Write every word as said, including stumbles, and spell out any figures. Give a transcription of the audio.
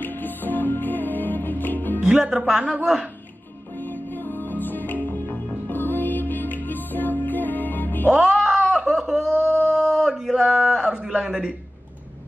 Gila, terpana gua. Oh, gila, harus diulangin tadi.